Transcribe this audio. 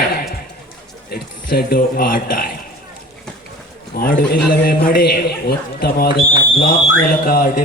It's do or die. ಮಾಡು ಇಲ್ಲವೇ ಮಡಿ. ಉತ್ತಮವಾದಂತಹ ಬ್ಲಾಕ್ ಮೂಲಕ.